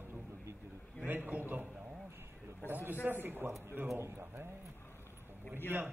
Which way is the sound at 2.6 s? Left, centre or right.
Right.